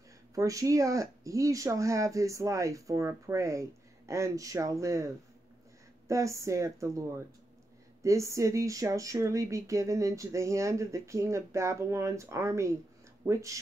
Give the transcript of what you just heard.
For he shall have his life for a prey, and shall live. Thus saith the Lord, this city shall surely be given into the hand of the king of Babylon's army, which